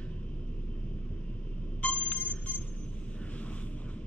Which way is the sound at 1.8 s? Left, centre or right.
Left.